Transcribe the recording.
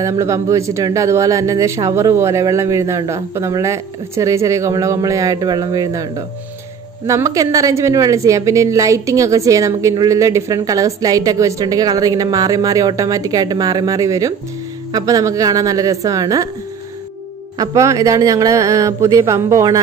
നമ്മൾ പമ്പ് വെച്ചിട്ടുണ്ട്. അതുപോലെ തന്നെ ഷവർ പോലെ വെള്ളം വീഴുന്നുണ്ടോ. അപ്പോൾ നമ്മളെ ചെറിയ ചെറിയ കൊമള കൊമളയായിട്ട് വെള്ളം വീഴുന്നുണ്ടോ. നമുക്ക് എന്ത് അറേഞ്ച്മെൻറ്റ് വേണമെങ്കിലും ചെയ്യാം. പിന്നെ ലൈറ്റിംഗ് ഒക്കെ ചെയ്യാം. നമുക്ക് ഇതിനുള്ളിൽ ഡിഫറെൻറ്റ് കളേഴ്സ് ലൈറ്റൊക്കെ വെച്ചിട്ടുണ്ടെങ്കിൽ കളർ ഇങ്ങനെ മാറി മാറി ഓട്ടോമാറ്റിക്കായിട്ട് മാറി മാറി വരും. അപ്പോൾ നമുക്ക് കാണാൻ നല്ല രസമാണ്. അപ്പോൾ ഇതാണ് ഞങ്ങൾ പുതിയ പമ്പ് ഓൺ.